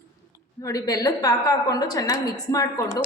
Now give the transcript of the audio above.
ನೋಡಿ, ಬೆಲ್ಲದ ಪಾಕ ಹಾಕ್ಕೊಂಡು ಚೆನ್ನಾಗಿ ಮಿಕ್ಸ್ ಮಾಡಿಕೊಂಡು.